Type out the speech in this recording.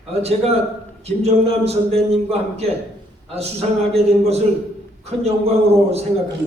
제가 김정남 선배님과 함께 수상하게 된 것을 큰 영광으로 생각합니다.